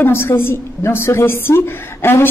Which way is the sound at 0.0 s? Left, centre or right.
Left.